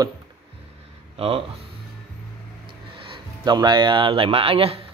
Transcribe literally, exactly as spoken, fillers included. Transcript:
Đó. Dòng này giải mã nhé.